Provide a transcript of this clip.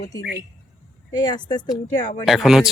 গতি নেই। এই আস্তে আস্তে উঠে আবার। এখন হচ্ছে।